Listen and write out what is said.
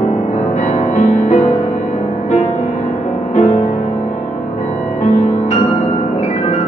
(no speech)